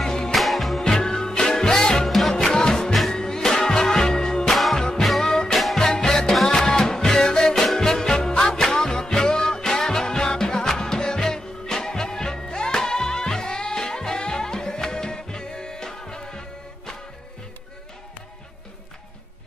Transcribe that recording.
Way across the street. Gonna go and get my Billy. I'm gonna go and knock out Billy. Hey, hey, hey, hey.